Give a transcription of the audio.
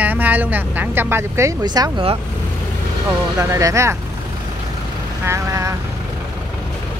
22 luôn nè, nặng 130 kg, 16 ngựa. Ồ, đời này đẹp ha. Hàng là.